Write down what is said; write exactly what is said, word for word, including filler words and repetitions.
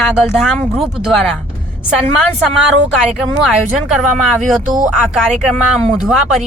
નાગલધામ group દ્વારા સન્માન સમારોહ કાર્યક્રમનું આયોજન કરવામાં આવ્યું હતું. આ કાર્યક્રમમાં મુધવા પરિવાર.